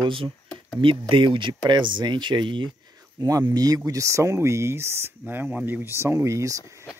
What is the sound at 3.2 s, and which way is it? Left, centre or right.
Speech, right.